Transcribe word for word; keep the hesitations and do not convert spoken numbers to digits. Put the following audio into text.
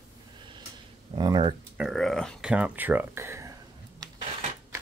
On our, our uh, comp truck.